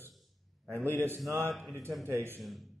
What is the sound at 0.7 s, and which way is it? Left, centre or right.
A man's voice, right.